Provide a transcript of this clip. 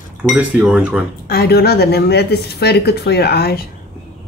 What is the orange one? I don't know the name. It is very good for your eyes.